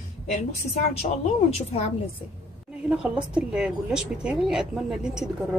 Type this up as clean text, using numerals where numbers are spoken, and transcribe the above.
نص ساعة ان شاء الله ونشوفها عامله إزاي. أنا هنا خلصت الجلاش بتاعي، أتمنى ان انت تجربيه.